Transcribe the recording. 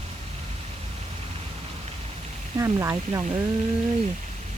งามหลายพี่น้องเอ้ย